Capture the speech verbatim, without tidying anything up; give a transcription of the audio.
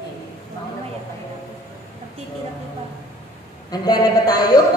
Mamaya. Magtitira pa. Handa na ba tayo?